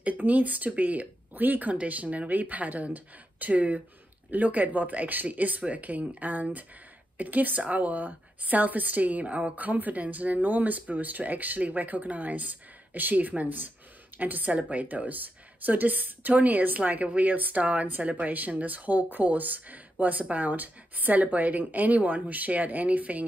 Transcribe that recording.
It needs to be reconditioned and repatterned to look at what actually is working, and it gives our self-esteem, our confidence, an enormous boost to actually recognize achievements and to celebrate those. So this Tony is like a real star in celebration. This whole course was about celebrating anyone who shared anything.